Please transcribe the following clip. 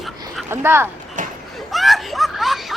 간다.